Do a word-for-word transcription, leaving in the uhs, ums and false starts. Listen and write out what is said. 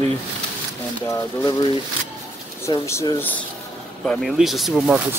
And uh, delivery services. But I mean, at least the supermarkets.